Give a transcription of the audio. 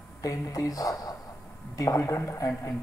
10th is dividend and.